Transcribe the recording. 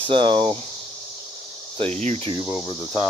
So, say YouTube over the top.